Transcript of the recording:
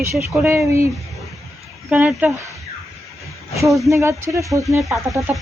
বিশেষ করে ওই এখানে একটা সজনে গাছ ছিল, সজনের পাতা টাতা।